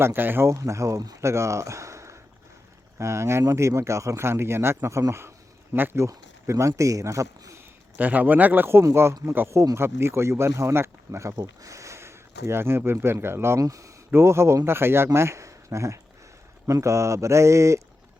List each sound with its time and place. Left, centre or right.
0.0 s speech: right
0.4 s speech: right
5.7 s speech: right
6.1 s speech: right
7.9 s speech: right
9.7 s speech: right
13.6 s speech: right
14.1 s speech: right